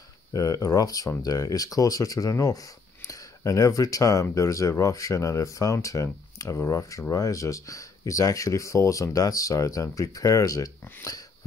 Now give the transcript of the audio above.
Erupts from there is closer to the north. And every time there is an eruption and a fountain of eruption rises, it actually falls on that side and repairs it.